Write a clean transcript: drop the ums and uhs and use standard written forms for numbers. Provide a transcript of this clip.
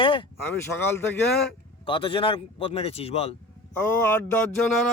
আমি সকাল থেকে কতজনের পোদ মেরেছিস বল? ও 8-10 জনের।